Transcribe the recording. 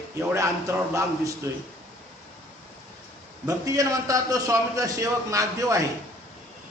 एवढ्या अंतरावर लांब दिसतोय. भक्तिजन म्हणतात तो स्वामीचा सेवक नागदेव आहे.